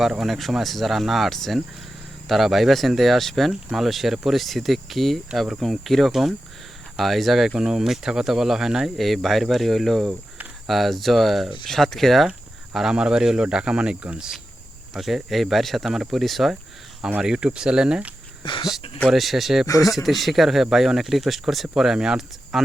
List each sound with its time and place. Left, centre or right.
0.0 s speech: centre
7.5 s speech: centre
12.7 s speech: centre
14.9 s speech: centre
17.2 s speech: centre
19.0 s speech: centre
22.5 s speech: centre